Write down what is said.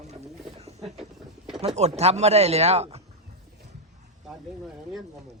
มันอดทำมาได้แล้ว ตอนเด็กน้อยนักเรียนบ่มึง